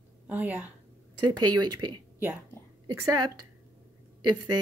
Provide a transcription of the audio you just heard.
Oh, yeah. So they pay you HP. Yeah. Except if they